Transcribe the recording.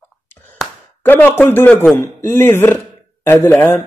كما قلت لكم ليفر هذا العام.